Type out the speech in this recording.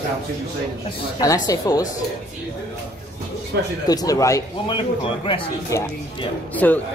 Unless they force. Go to the right. What am I looking for? Aggressive? Yeah. Yeah. So.